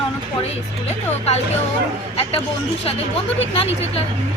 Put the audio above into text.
ননদ পড়ে স্কুলে, তো কালকে ওর একটা বন্ধুর সাথে, বন্ধু ঠিক না, নিচের ক্লাস।